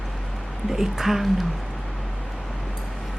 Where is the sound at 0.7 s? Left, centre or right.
Centre.